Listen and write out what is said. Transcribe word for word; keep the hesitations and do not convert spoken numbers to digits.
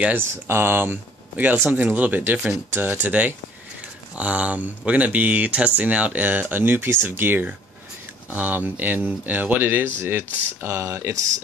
Guys, um, we got something a little bit different uh, today. Um, we're gonna be testing out a, a new piece of gear. Um, and uh, what it is, it's uh, it's.